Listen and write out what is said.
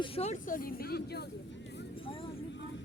Shorts olayım, birinci olayım.